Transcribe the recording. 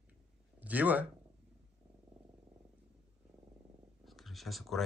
Дима? Скажи, сейчас аккуратнее.